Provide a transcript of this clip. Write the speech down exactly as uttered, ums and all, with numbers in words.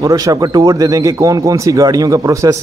Workshop का tour दे दें कि कौन कौन सी गाड़ियों का प्रोसेस।